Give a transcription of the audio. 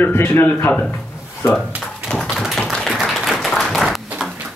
National Kata. Sir.